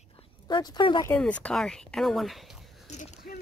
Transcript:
No, just put him back in this car. I don't want.